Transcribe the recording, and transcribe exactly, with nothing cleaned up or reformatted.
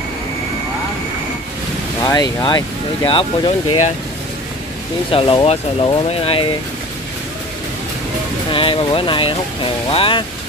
Rồi rồi đi chợ ốc cô chú anh chị ơi. Kiếm sò lụa, sò lụa mấy nay hai ba bữa nay hút hàng quá.